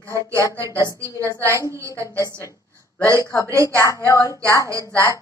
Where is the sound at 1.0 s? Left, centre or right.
Right.